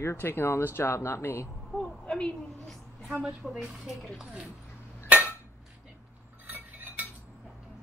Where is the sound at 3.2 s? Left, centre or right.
Centre.